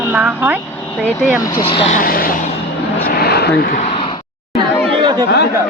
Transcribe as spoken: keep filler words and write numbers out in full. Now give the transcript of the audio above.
না হয়, তো এটাই আমি চেষ্টা থাকবো। Thank you.